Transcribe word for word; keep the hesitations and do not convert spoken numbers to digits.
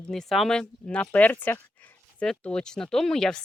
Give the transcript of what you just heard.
Саме на перцях, це точно. Тому я все.